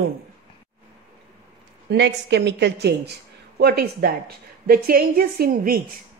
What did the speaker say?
Next, chemical change. What is that? The changes in which